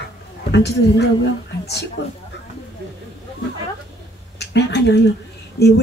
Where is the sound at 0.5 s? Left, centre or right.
Left.